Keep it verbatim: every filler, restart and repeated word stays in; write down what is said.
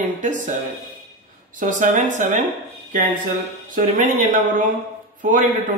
Into seven. So seven seven cancel. So remaining என்ன வரும்? Four into.